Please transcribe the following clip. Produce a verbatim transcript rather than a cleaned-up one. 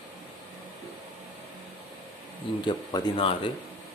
இங்கே பதினாறு.